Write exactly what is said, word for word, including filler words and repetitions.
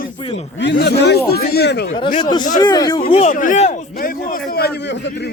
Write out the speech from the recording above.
Він на Не души його, блядь! На якому основанні ви його затримали?